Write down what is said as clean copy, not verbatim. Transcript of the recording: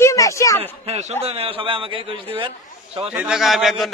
হ্যাঁ, সুন্দর মেয়ে, সবাই আমাকে ঘুষ দিবেন। এই জায়গায় আমি একজন।